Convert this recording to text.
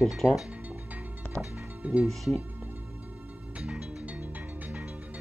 Quelqu'un. Il est ici.